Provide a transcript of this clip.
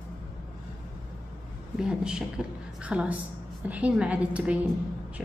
بهذا الشكل. خلاص الحين ما عادت تبين.